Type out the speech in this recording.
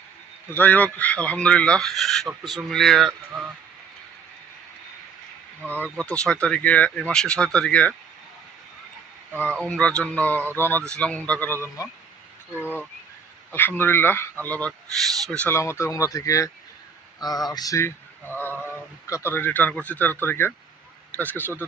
তো যাই হোক, আলহামদুলিল্লাহ সব কিছু মিলিয়ে গত 6 তারিখে, এই মাসের 6 তারিখে উমরার জন্য রওনা দিয়েছিলাম, উমরা করার জন্য। তো আলহামদুলিল্লাহ আল্লাহ পাক সহি সালামতে উমরা থেকে আসছি, কাতারে রিটার্ন করছি 13 তারিখে। আজকে 14।